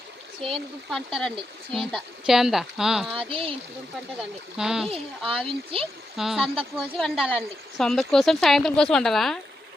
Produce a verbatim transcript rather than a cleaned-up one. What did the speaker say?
చేను దుంప అంటారండి, చేంద. చేందా? ఆ, అది ఇంటి దుంప అంటదండి. అది ఆవించి ఆ. సంద కోసి వండాలండి. సొంత కోసం సాయంత్రం కోసం వండాలా?